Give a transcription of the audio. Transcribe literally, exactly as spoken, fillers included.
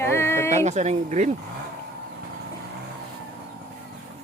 Oh, tantanga sa ning green.